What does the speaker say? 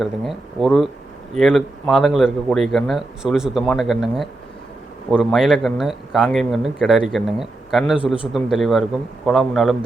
ஒரு 7 மாதங்கள் இருக்கக்கூடிய கன்று, சுழி சுத்தமான கன்றுங்க. ஒரு மயில கன்று, காங்கேயம் கன்று, கிடாரி கன்றுங்க. கன்று சுழி சுத்தம் தெளிவாக இருக்கும். குழம்புனாலும்.